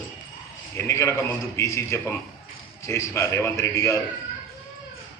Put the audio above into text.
ఎన్నికలకు ముందు బీసీ జపం చేసిన రేవంత్ రెడ్డి గారు.